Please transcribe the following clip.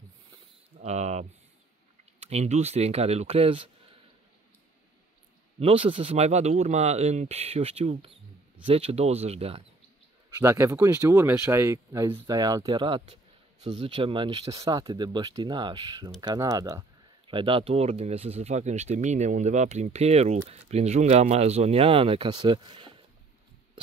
a industriei în care lucrezi, nu o să se mai vadă urma în, eu știu, 10-20 de ani. Și dacă ai făcut niște urme și ai alterat, să zicem, niște sate de băștinași în Canada și ai dat ordine să se facă niște mine undeva prin Peru, prin jungla amazoniană, ca să